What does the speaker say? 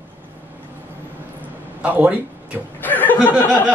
あ、終わり今日。